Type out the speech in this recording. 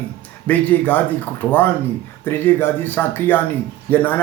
બીજી ગાદી કુઠવાળની, ત્રીજી ગાદી સાકિયાની, જે નાના.